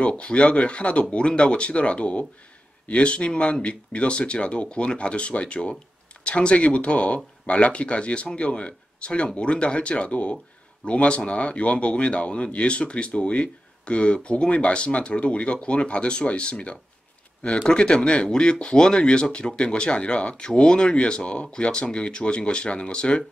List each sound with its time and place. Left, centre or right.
0.1 s speech: left